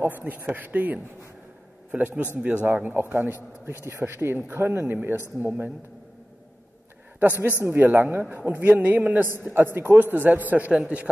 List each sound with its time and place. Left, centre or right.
0.0 s a man's voice: right
7.2 s a man's voice: right